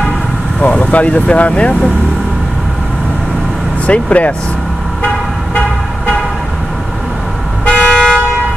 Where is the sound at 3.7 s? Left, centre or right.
Left.